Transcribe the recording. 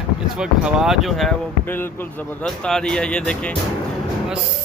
इस वक्त हवा जो है वो बिल्कुल ज़बरदस्त आ रही है। ये देखें बस।